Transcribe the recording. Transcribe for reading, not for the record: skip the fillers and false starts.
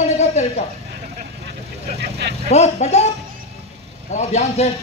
का तरीका। बस बजाओ, थोड़ा ध्यान से।